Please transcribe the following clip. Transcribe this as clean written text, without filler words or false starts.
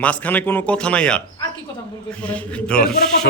মাঝখানে কোনো কথা নাই আর। আর কি কথা বলবো এরপরে? এরপরে কথা।